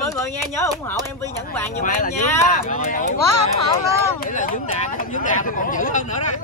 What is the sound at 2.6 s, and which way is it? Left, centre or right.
Speech, left.